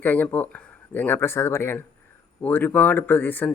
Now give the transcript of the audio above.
കഴിഞ്ഞപ്പോൾ ഗംഗാപ്രസാദ് പറയാണ്, ഒരുപാട് പ്രതിസന്ധി.